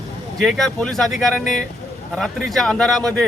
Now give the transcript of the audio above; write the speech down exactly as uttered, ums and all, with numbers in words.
जे काय पोलीस अधिकाऱ्यांनी रात्रीच्या अंधारामध्ये.